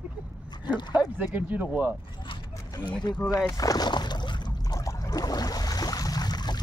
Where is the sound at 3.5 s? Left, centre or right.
Left.